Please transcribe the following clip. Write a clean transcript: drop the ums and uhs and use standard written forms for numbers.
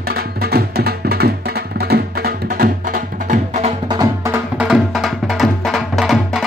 (no speech)